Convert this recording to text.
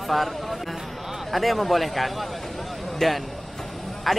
Ada yang membolehkan dan ada.